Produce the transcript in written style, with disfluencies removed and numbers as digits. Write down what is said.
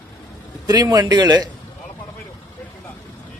ഇത്രയും വണ്ടികൾ.